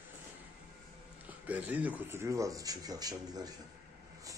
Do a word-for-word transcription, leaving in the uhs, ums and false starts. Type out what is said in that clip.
Belliydi, kuduruyorlardı çünkü akşam giderken.